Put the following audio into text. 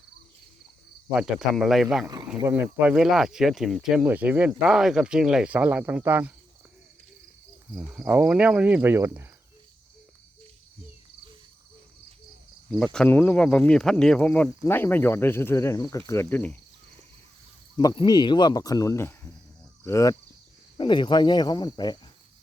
ว่าจะทำอะไรบ้าง บ่แม่นปล่อยเวลาเสียถิ่มเสียมื้อเสียเว็นไปกับสิ่งไร้สาระต่างๆ เอาแนวมันมีประโยชน์ บักขนุนหรือว่าบักมี่พันธุ์ดี ผมว่าในมาหยอดไปซื่อๆ เนี่ย มันก็เกิดอยู่นี่ บักมี่หรือว่าบักขนุนเนี่ย เกิด มันก็สิค่อยใหญ่ของมันไป